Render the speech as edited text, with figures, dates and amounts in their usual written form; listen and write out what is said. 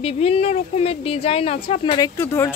বিভিন্ন রকমের ডিজাইন আছে, আপনারা একটু ধৈর্য।